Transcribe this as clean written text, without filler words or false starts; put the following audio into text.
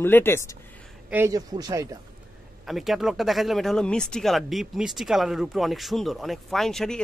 Latest. এই যে ফুল শাড়িটা আমি ক্যাটালগটা দেখা দিলাম, এটা হলো মিষ্টি কালার, ডিপ মিষ্টি কালারের উপরে, অনেক সুন্দর, অনেক ফাইন শাড়ি।